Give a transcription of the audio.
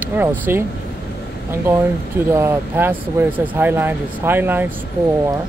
Well, see, I'm going to the past where it says Highline. It's Highline Spur.